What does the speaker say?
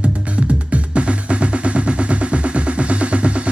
(no speech)